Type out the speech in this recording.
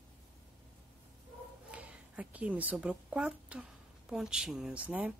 Aqui me sobrou 4 pontinhos, né?